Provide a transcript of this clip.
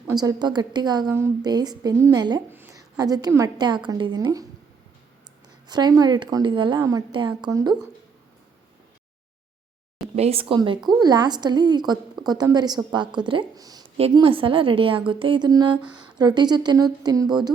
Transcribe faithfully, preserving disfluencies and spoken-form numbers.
ಒಂದು ಸ್ವಲ್ಪ ಗಟ್ಟಿಗಾಗಂಗೆ ಬೇಯಿಸಿ ಬೆಂದಮೇಲೆ ಅದಕ್ಕೆ ಮೊಟ್ಟೆ ಹಾಕ್ಕೊಂಡಿದ್ದೀನಿ. ಫ್ರೈ ಮಾಡಿ ಇಟ್ಕೊಂಡಿದ್ವಲ್ಲ, ಆ ಮೊಟ್ಟೆ ಹಾಕ್ಕೊಂಡು ಬೇಯಿಸ್ಕೊಬೇಕು. ಲಾಸ್ಟಲ್ಲಿ ಕೊತ್ ಕೊತ್ತಂಬರಿ ಸೊಪ್ಪು ಹಾಕಿದ್ರೆ ಎಗ್ ಮಸಾಲ ರೆಡಿ ಆಗುತ್ತೆ. ಇದನ್ನು ರೊಟ್ಟಿ ಜೊತೆಯೂ ತಿನ್ಬೋದು.